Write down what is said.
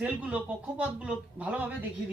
সেলগুলো, কক্ষপথগুলো ভালোভাবে দেখিয়ে।